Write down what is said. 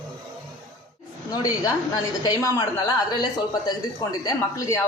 ನೋಡಿ, ಈಗ ನಾನು ಇದು ಕೈಮಾ ಮಾಡಿದ್ನಲ್ಲ, ಅದರಲ್ಲೇ ಸ್ವಲ್ಪ ತೆಗೆದಿಟ್ಕೊಂಡಿದ್ದೆ ಮಕ್ಳಿಗೆ ಯಾವ.